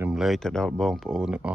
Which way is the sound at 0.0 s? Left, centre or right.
Centre.